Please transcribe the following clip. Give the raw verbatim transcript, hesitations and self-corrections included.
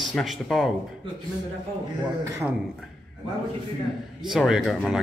Smashed the bulb. Look, do you remember that bulb? What a cunt. Why would you do that? Sorry I got my language.